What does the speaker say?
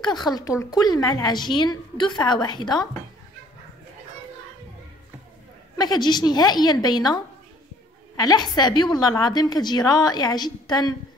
كنخلطوا الكل مع العجين دفعه واحدة، ما كتجيش نهائيا باينة على حسابي والله العظيم كتجي رائعة جدا.